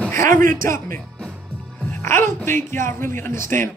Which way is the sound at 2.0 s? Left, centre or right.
Left.